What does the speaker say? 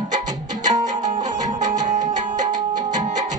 (no speech)